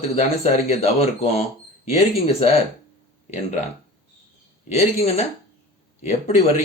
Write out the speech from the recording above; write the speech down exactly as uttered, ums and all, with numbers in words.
தானே சார் இங்கே தவம் இருக்கும், ஏறிக்கிங்க சார் என்றான். ஏறிக்கிங்கன்னா எப்படி வர்றீங்க?